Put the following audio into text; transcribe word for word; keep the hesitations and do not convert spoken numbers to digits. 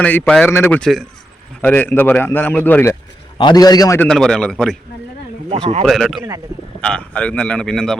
ഈ പയറിനെ കുറിച്ച് അവർ എന്താ പറയുക, എന്താ നമ്മളിത് പറയില്ലേ, ആധികാരികമായിട്ട് എന്താണ് പറയാനുള്ളത്? പറയും. സൂപ്പർ അല്ല കേട്ടോ. ആ, ആരോഗ്യം നല്ലതാണ്. പിന്നെന്താ?